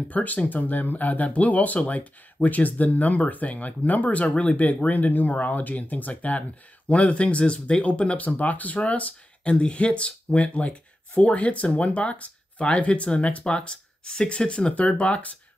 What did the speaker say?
Purchasing from them that Blue also liked, which is the number thing. Like, numbers are really big. We're into numerology and things like that. And one of the things is they opened up some boxes for us, and the hits went like 4 hits in one box, 5 hits in the next box, 6 hits in the third box,